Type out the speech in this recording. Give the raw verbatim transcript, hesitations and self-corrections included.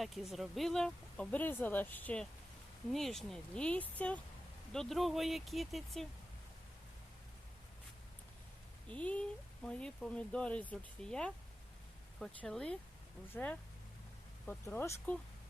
Так і зробила, обрізала ще нижнє листя до другої китиці. І мої помідори Зульфія почали вже потрошку.